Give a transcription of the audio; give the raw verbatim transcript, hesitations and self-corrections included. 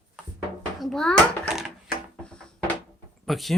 Bak. Bakayım.